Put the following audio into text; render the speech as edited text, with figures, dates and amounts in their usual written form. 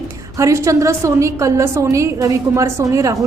Harishchandra Soni, Kall Soni, Ravikumar Soni, Rahul.